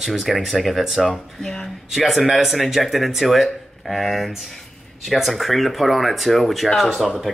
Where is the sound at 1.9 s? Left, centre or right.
Centre.